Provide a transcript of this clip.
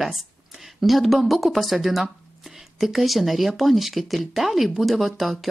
Net bambukų pasodino. Tik kažin ar japoniški tilteliai būdavo tokio.